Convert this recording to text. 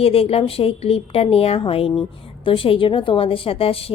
দেখলাম সেই ক্লিপটা নেওয়া হয়নি, তো সেই জন্য তোমাদের সাথে আর।